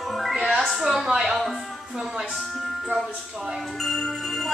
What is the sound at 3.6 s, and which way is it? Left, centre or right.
Music, centre.